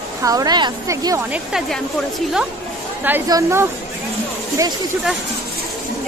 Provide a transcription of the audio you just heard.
হাওড়ায় আসতে গিয়ে অনেকটা জ্যাম পড়েছিল, তাই জন্য বেশ কিছুটা।